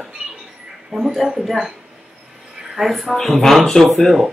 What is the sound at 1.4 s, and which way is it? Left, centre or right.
Speech, centre.